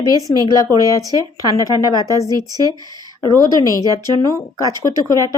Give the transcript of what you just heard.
বেশ মেঘলা করে আছে, ঠান্ডা ঠান্ডা বাতাস দিচ্ছে, রোদও নেই, যার জন্য কাজ করতে খুব একটা।